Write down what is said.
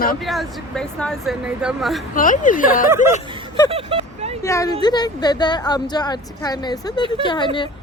Birazcık Besna üzerineydi ama. Hayır ya. Yani direkt dede, amca artık her neyse dedi ki hani.